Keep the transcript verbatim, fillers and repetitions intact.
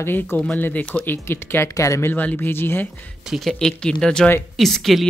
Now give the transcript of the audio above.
गई। कोमल ने देखो एक KitKat caramel वाली भेजी है, ठीक है, एक किंडर जॉय इसके लिए।